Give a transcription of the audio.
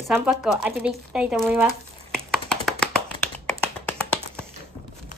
3パックを開けていきたいと思います。